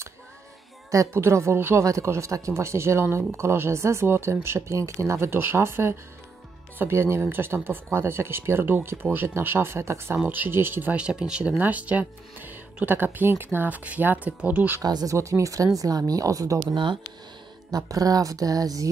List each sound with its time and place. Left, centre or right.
1.1 s speech: right
11.0 s speech: centre; by 14.8 s right
15.1 s speech: right
17.6 s speech: right